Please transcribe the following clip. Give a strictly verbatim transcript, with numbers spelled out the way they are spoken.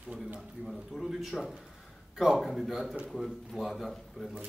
Gospodina Ivana Turudića kao kandidata kojeg Vlada predlaže.